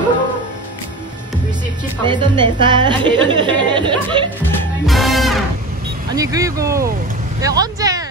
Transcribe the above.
열심히 킵하고. 내돈내산. 내돈내산. 아니, 그리고 내가 언제.